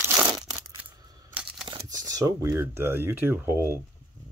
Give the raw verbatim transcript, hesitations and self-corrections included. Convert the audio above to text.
It's so weird. The YouTube whole